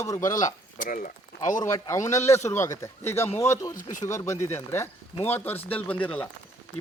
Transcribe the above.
ಬರಲ್ಲ. ಬರಲ್ಲ. ಅವ್ರ ಅವನಲ್ಲೇ ಶುರುವಾಗುತ್ತೆ. ಈಗ 30 ವರ್ಷಕ್ಕೆ ಶುಗರ್ ಬಂದಿದೆ ಅಂದರೆ 30 ವರ್ಷದಲ್ಲಿ ಬಂದಿರಲ್ಲ.